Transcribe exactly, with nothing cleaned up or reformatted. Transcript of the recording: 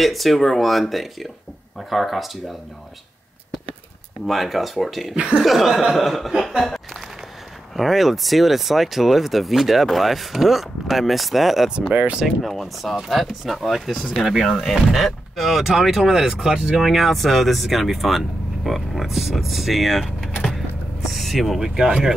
Subaru one, thank you. My car cost two thousand dollars. Mine cost fourteen. All right, let's see what it's like to live the V-dub life. Huh, I missed that. That's embarrassing. No one saw that. It's not like this is gonna be on the internet. So Tommy told me that his clutch is going out, so this is gonna be fun. Well, let's, let's see. Uh, let's see what we got here.